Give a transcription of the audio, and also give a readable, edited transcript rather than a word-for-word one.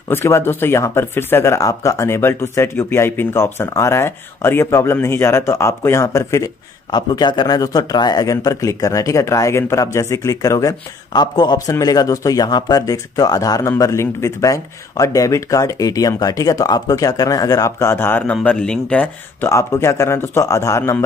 उसके बाद दोस्तों यहाँ पर फिर से अगर आपका unable to set UPI pin का ऑप्शन आ रहा है और ये प्रॉब्लम नहीं जा रहा है तो आपको यहाँ पर फिर आपको क्या करना है दोस्तों, ट्राई अगेन पर क्लिक करना है, ठीक है। ट्राई अगेन पर आप जैसे क्लिक करोगे आपको ऑप्शन मिलेगा दोस्तों, यहाँ पर देख सकते हो Aadhaar number linked with bank और debit card ATM card, ठीक है। तो आपको क्या करना है, अगर आपका आधार नंबर लिंक्ड है तो आपको क्या करना है दोस्तों, आधार नंबर